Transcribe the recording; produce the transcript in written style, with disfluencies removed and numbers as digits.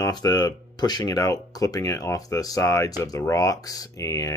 Pushing it out, clipping it off the sides of the rocks, and